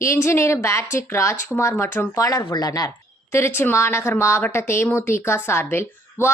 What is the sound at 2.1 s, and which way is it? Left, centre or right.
Speech, left.